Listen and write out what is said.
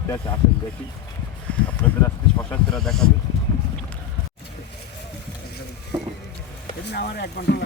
ঠিক আছে, আসেন দেখি আপনাদের আজকে শশা চেরা দেখাবো। আমার 1 ঘন্টা।